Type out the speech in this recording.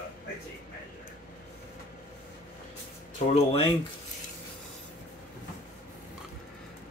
My tape measure. Total length.